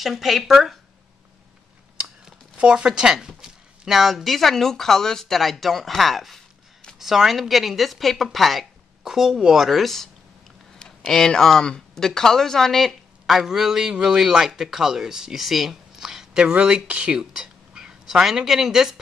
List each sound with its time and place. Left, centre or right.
0.0 s speech: centre
2.5 s speech: right; by 10.0 s centre
11.1 s speech: centre
13.4 s speech: centre